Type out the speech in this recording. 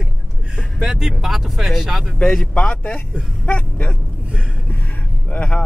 Pé de pato fechado. Pé de pato, é?